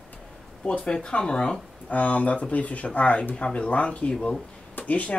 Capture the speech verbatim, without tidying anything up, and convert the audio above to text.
Port for your camera, um, that's a PlayStation Eye. We have a LAN cable, H D M